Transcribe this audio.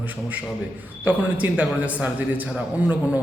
সমস্যা হবে। তখন উনি চিন্তা করেন যে সার্জারি ছাড়া অন্য কোনো।